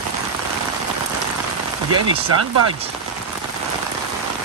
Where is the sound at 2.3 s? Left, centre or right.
Right.